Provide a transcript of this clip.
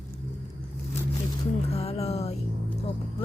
เห็ดผึ้งขาลายตัว